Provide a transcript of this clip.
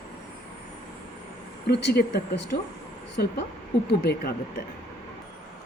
ರುಚಿಗೆ ತಕ್ಕಷ್ಟು ಸ್ವಲ್ಪ ಉಪ್ಪು ಬೇಕಾಗುತ್ತೆ.